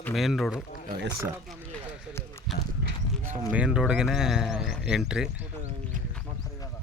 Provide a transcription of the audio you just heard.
Main road. Yes sir. So main ರೋಡ್ಗೆ entry.